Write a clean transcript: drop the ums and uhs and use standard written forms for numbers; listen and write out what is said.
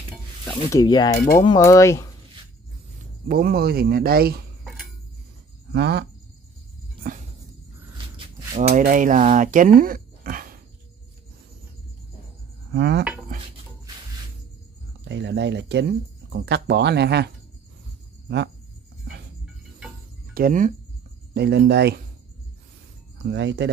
Tổng chiều dài 40. 40 thì là đây. Đó. Rồi đây là 9. Đó. Đây là 9, còn cắt bỏ nè ha. Đó. 9. Đây lên đây. Đây tới đây.